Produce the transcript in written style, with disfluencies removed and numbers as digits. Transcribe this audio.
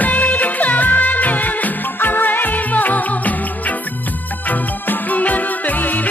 Maybe climbing on rainbows, but baby.